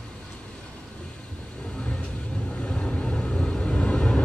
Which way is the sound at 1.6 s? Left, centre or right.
Centre.